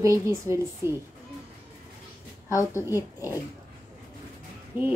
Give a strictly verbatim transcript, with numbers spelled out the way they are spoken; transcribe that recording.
Babies will see how to eat egg. He